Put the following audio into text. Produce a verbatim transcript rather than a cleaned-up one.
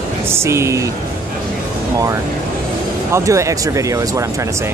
see more. I'll do an extra video is what I'm trying to say.